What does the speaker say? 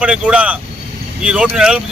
కూడా ఈ రోడ్డును వెడల్పు.